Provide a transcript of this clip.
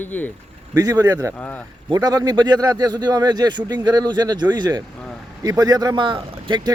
બીજી પદયાત્રા. હા. મોટાભાગની પદયાત્રા અત્યાર સુધીમાં અમે જે શૂટિંગ કરેલું છે અને જોઈ છે, એ પદયાત્રામાં ઠેક ઠેક.